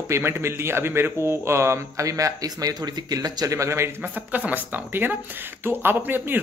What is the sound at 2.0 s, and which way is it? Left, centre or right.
Speech, right.